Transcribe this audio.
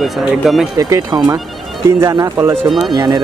छ एकदमै एकै ठाउँमा तीनजना पल्लो छेउमा यहाँनिर।